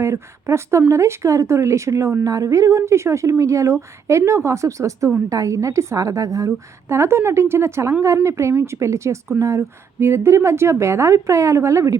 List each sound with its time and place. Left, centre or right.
0.0 s speech: right